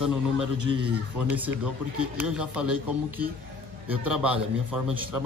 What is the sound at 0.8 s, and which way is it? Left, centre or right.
A man's voice, centre.